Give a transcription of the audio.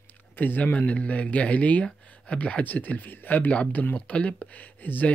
في زمن الجاهلية قبل حادثة الفيل، قبل عبد المطلب، إزاي.